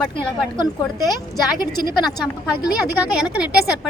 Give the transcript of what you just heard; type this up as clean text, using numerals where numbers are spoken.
ఇలా పట్టుకొని కొడితే జాకెట్ చినిపోయి నా చంప పగిలి, అది కాక వెనక నెట్టేశారు.